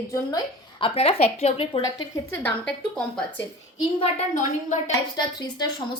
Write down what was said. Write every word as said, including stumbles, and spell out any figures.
জন্যই আপনারা factory outlet প্রোডাক্টের ক্ষেত্রে দামটা একটু কম পাচ্ছেন। Inverter, non inverter, five star, three star সমস্ত।